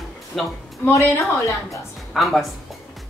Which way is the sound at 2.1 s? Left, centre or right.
Centre.